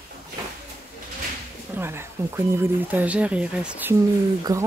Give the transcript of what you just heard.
Voilà, donc au niveau des étagères, il reste une grande.